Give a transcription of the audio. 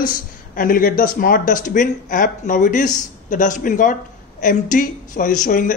And you'll get the smart dustbin app. Now it is the dustbin got empty, so it is showing the